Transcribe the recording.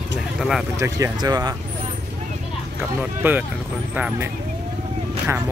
ນີ້ ຕະຫຼາດເພິ່ນຈະຂຽນໃສ່ວ່າກຳນົດເປີດນະທຸກຄົນ ຕາມນີ້ 5 ໂມ